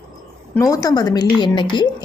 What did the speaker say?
150 milli எண்ணெய்க்கு.